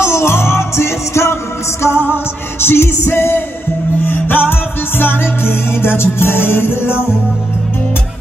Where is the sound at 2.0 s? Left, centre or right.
Left.